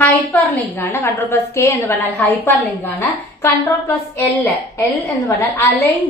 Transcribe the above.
Hyper link ആണ്. Control plus K എന്ന് പറഞ്ഞാൽ ഹൈപ്പർ ലിങ്ക് ആണ്. Control plus L എന്ന് പറഞ്ഞാൽ അലൈൻ.